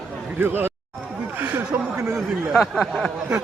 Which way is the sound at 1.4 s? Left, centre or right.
Right.